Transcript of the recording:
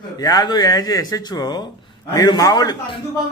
Yadav as SHO మీరు మా వాళ్ళు.